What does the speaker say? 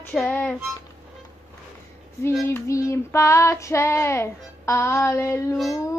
Vivi in pace, alleluia.